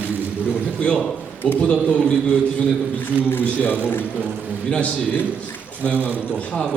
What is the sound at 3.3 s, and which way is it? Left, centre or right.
Speech, left.